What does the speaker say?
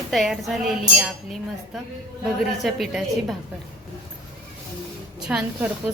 तयार झालेली आहे आपली मस्त भगरीच्या पिठाची भाकर. छान खरपूस.